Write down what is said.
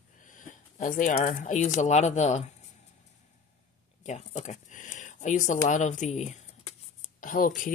As they are. I used a lot of the, yeah, okay. I used a lot of the Hello Kitty.